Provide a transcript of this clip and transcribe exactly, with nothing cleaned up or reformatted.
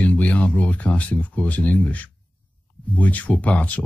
We are broadcasting, of course, in English, which for parts.